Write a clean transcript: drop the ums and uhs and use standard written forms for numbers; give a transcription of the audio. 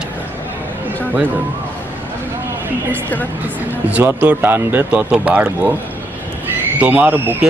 হয়ে যাবে। বুঝতে পারতেছি না। যত টানবে তত বাড়বো, তোমার বুকে।